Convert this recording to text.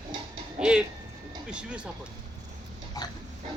एक पिशवी सापडली.